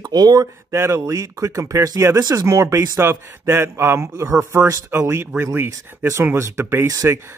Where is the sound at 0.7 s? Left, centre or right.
Right.